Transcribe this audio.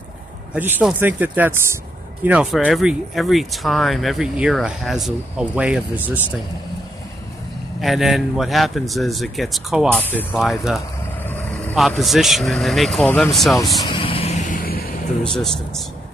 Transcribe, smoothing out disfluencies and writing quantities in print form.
I just don't think that that's, you know, for every time, every era has a way of resisting. And then what happens is it gets co-opted by the opposition, and then they call themselves the resistance.